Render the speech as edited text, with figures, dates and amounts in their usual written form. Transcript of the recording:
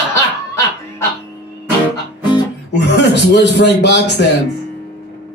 Where's Frank Bockstans?